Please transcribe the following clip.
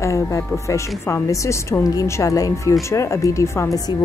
By profession pharmacist होंगी इंशाल्लाह in future. अभी डी फार्मेसी वो।